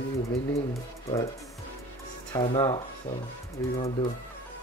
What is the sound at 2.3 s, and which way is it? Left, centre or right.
Speech, centre.